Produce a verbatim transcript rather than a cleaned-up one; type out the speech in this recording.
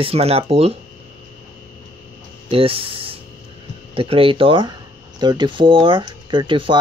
Is Manapul is the creator. thirty-four, thirty-five.